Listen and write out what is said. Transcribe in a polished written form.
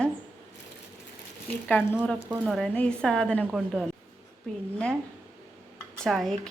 ഈ കണ്ണൂറപ്പം എന്ന് പറയുന്ന ഈ സാധനം കൊണ്ടുവന്നു. പിന്നെ ചായക്ക്.